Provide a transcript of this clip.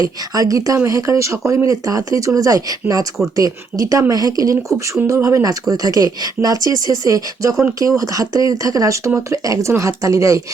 আর গীতা, মেহেকারে সকলে মিলে তাড়াতাড়ি চলে যায় নাচ করতে। গীতা, মেহেক, এলিন খুব সুন্দরভাবে নাচ করে থাকে। নাচের শেষে যখন কেউ হাততালি দিতে থাকে না, শুধুমাত্র একজন হাততালি দেয়।